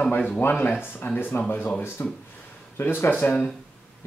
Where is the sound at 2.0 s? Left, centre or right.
Left.